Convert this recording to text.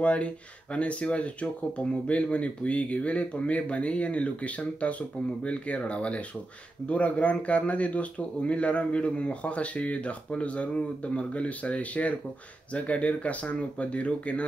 غواړي غنه سیوا چې څوک خو په موبایل باندې پوهیږي، ویلې په map باندې یعنی location تاسو په موبایل کې رړولی شو. دوره ګران کار نه دی دوستو. امید لرم ویډیو مو خوښه شوي، د خپلو ضرور د ملګرو سره share کو، ځکه ډېر کسان په دیرو کې نه.